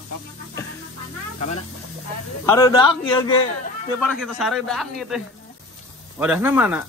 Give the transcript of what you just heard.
Kamana? Hareudang ya ge. Tiap panas kita sareudang gitu. Wadahna mana?